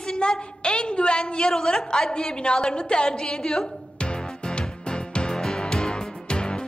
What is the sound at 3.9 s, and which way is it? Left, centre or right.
Music, left.